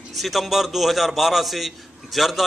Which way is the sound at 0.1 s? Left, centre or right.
Centre.